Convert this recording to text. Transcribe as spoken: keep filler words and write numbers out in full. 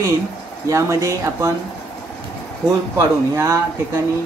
यामध्ये आपण होल पाडून ह्या ठिकाणी.